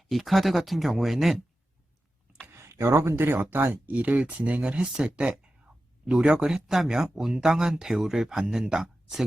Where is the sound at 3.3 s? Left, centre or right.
Right.